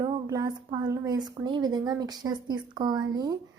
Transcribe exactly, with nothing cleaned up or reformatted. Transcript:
Glass పాలను వేసుకుని ఈ విధంగా మిక్స్ చేసి తీసుకోవాలి.